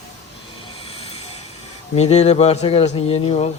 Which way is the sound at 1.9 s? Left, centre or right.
Left.